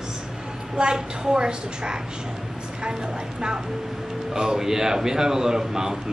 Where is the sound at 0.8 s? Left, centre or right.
Right.